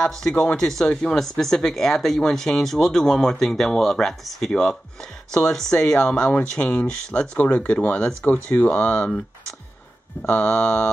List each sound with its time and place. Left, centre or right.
0.0 s speech: centre
8.3 s speech: left
10.2 s mantra: left